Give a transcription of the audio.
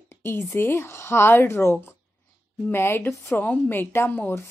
Is a hard rock made from metamorphic.